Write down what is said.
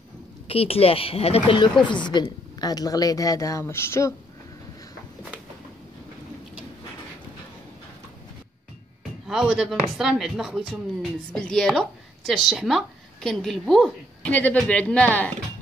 كيتلاح هذا كنلوحو في الزبل، هذا الغليظ هذا ما شفتوه. ها هو دابا المصران بعد ما خويتو من الزبل ديالو تاع الشحمه كنقلبوه. حنا دابا بعد ما.